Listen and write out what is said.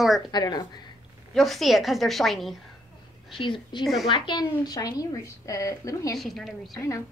I don't know. You'll see it because they're shiny. She's a black and shiny little hen. She's not a rooster. I know.